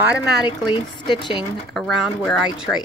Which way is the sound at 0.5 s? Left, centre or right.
Left.